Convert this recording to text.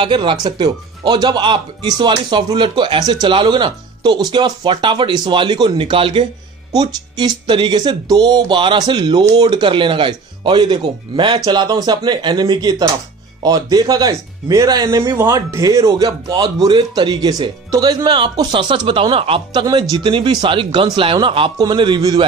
के रख सकते हो। और जब आप इस वाली सॉफ्ट बुलेट को ऐसे चला लोगे ना, तो उसके बाद फटाफट इस वाली को निकाल के कुछ इस तरीके से दोबारा से लोड कर लेना गाइस। और ये देखो मैं चलाता हूं इसे अपने एनिमी की तरफ, और देखा गाइस मेरा एनिमी वहां ढेर हो गया बहुत बुरे तरीके से। तो गाइस मैं आपको सच सच बताऊं ना, अब तक मैं जितनी भी सारी गन्स लाया हूं ना, आपको मैंने रिव्यू दिया।